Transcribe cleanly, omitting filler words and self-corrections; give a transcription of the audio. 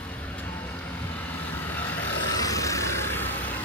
(no speech)